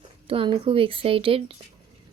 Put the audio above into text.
তো আমি খুব এক্সাইটেড।